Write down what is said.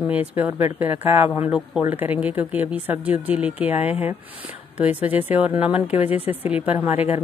मेज़ पे और बेड पे रखा है। अब हम लोग फोल्ड करेंगे क्योंकि अभी सब्जी उब्जी लेके आए हैं तो इस वजह से, और नमन की वजह से स्लीपर हमारे घर।